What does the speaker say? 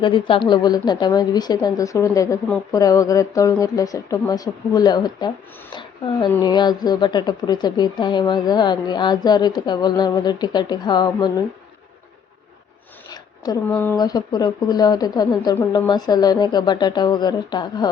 कधी चांगलं बोलत नाही, त्यामुळे विषय त्यांचा सोडून द्यायचा. मग पुऱ्या वगैरे तळून घेतल्या, अशा टम्म अशा फुगल्या होत्या. आणि आज बटाटा पुरीचा बेत आहे माझा. आणि आजार आहे तर काय बोलणार, म्हणजे टिकाटी खावा म्हणून. तर मग अशा पुऱ्या फुगल्या होत्या. त्यानंतर म्हटलं मसाला नाही का बटाटा वगैरे टाका.